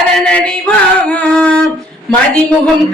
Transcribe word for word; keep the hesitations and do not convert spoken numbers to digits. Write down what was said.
சரணடைவான். Mathimugam.